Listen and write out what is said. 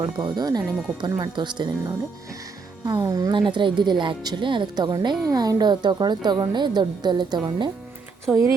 ಕೊಡ್ಬೋದು. ನಾನು ನಿಮಗೆ ಓಪನ್ ಮಾಡಿ ತೋರಿಸ್ತೀನಿ ನೋಡಿ. ನನ್ನ ಹತ್ರ ಇದ್ದಿದ್ದಿಲ್ಲ ಆ್ಯಕ್ಚುಲಿ, ಅದಕ್ಕೆ ತೊಗೊಂಡೆ. ಆ್ಯಂಡ್ ತೊಗೊಂಡೆ, ದೊಡ್ಡದಲ್ಲೇ ತೊಗೊಂಡೆ. ಸೊ ಈ.